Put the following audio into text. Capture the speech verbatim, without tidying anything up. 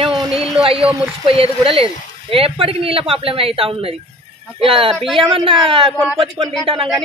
మేము నీళ్లు అయ్యో మురిసిపోయేది కూడా లేదు. ఎప్పటికి నీళ్ళ ప్రాబ్లం అవుతా ఉన్నది. ఇక బియ్యం అన్నా కొనుక్కొచ్చుకొని తింటున్నాం కానీ.